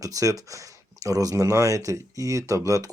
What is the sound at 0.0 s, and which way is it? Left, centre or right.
Speech, right.